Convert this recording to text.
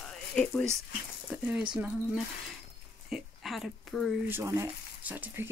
It was, but there is another one there. It had a bruise on it, so I had to pick